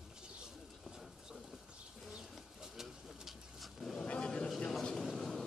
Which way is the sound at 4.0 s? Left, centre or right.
Centre.